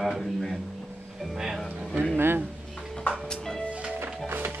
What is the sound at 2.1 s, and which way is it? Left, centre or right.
Speech, right.